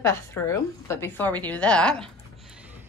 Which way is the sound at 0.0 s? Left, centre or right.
Centre.